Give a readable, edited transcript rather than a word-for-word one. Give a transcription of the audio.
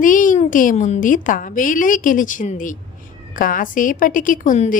ఇంకేముంది, తాబేలే గెలిచింది. కాసేపటికి.